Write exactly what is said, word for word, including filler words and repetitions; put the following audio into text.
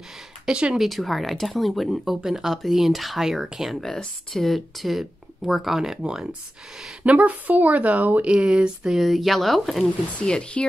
It shouldn't be too hard. I definitely wouldn't open up the entire canvas to, to work on it once. Number four, though, is the yellow, and you can see it here.